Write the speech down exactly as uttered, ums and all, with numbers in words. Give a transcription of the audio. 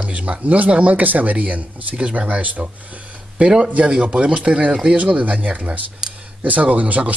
Misma. No es normal que se averíen, sí que es verdad esto. Pero ya digo, podemos tener el riesgo de dañarlas. Es algo que nos ha costado.